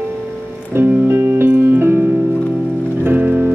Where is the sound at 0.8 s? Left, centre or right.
Right.